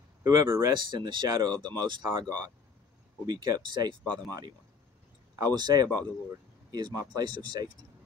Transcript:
Whoever rests in the shadow of the Most High God will be kept safe by the Mighty One. I will say about the Lord, He is my place of safety.